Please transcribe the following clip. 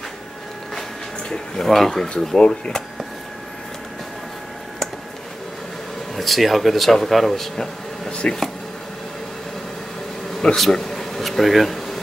Okay, I'm going to keep it into the bowl here. Let's see how good this avocado is. Yeah, let's see. Looks good. Looks pretty good.